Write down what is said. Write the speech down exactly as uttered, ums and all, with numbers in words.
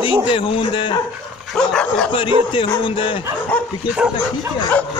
Blinde Hunde, operierte Hunde. Wie geht's der Kitty eigentlich?